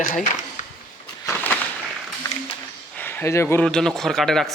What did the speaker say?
দেখাই, এই যে গরুর জন্য খড় কাটে রাখছে।